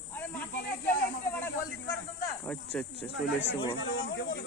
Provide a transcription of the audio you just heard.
আচ্ছা আচ্ছা, চলে এসছে বল।